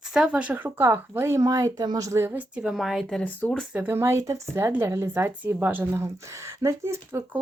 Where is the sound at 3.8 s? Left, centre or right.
Right.